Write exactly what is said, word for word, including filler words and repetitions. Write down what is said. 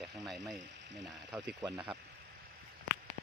แต่ข้างในไม่ไม่หนาเท่าที่ควรนะครับ